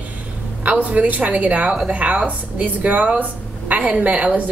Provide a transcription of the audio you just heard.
I was really trying to get out of the house. These girls I had met, I was